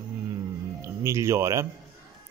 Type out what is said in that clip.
migliore.